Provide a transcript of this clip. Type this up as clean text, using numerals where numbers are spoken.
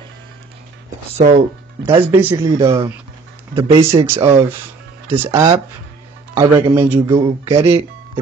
So that's basically the basics of this app. I recommend you go get it.